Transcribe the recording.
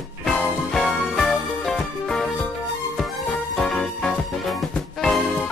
(no speech)